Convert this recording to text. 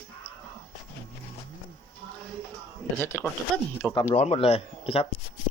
เดี๋ยวจะกดตกความร้อนหมดเลยนะครับ